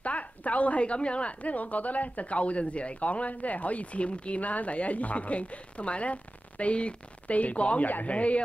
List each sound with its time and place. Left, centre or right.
0.0 s a woman's voice: left
1.4 s speech: left
7.8 s speech: left
8.1 s speech: left